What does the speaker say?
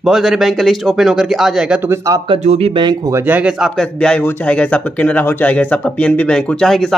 बहुत सारे बैंक का लिस्ट ओपन होकर के आ जाएगा। तो गाइस आपका जो भी बैंक होगा, चाहे गाइस आपका SBI हो, चाहे गाइस आपका केनरा हो, चाहे गाइस आपका PNB bank हो, चाहे गाइस।